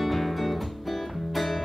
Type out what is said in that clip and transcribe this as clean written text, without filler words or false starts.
(no speech)